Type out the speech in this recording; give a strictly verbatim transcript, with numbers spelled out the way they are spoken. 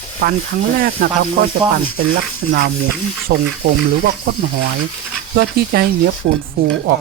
ปั่นครั้งแรกนะครับ ก็จะปั่นเป็นลักษณะหมุนทรงกลมหรือว่าก้นหอย เพื่อที่จะให้เนื้อปูนฟูออก